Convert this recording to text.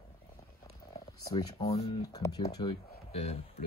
Switch on computer.